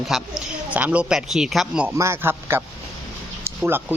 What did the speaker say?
ครับ3โล8ขีดครับเหมาะมากครับกับ ผู้หลักผู้